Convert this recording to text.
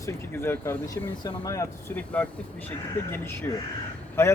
Ki güzel kardeşim, insanın hayatı sürekli aktif bir şekilde gelişiyor. Hayat